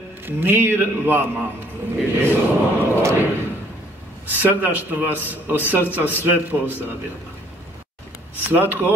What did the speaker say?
Mir vama. Srdačno vas od srca sve pozdravljam. Svatko.